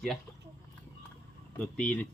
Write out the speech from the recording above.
จ๊ะ โรตีนะ